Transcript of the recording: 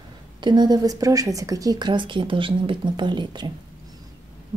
То иногда вы спрашиваете, какие краски должны быть на палитре.